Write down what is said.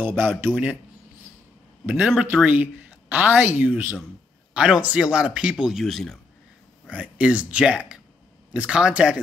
About doing it. But number three, I use them. I don't see a lot of people using them, right? Is Jack. This contact.